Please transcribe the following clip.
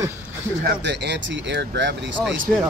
You have the anti-air gravity space. Oh shit!